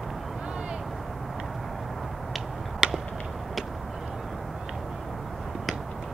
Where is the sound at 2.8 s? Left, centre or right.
Centre.